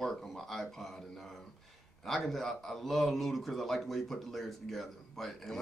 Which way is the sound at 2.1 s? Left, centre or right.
Centre.